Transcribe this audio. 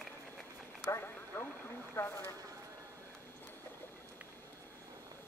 第4組スタートです。